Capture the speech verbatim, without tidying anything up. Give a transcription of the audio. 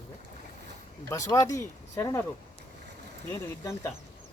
ಬಸವಾದಿ ಶರಣರು ಏನು ಇದ್ದಂಥ.